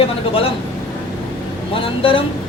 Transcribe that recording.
మనకు బలం. మనందరం.